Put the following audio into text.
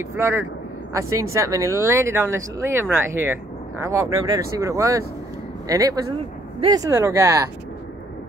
He fluttered. I seen something and he landed on this limb right here. I walked over there to see what it was, and it was this little guy.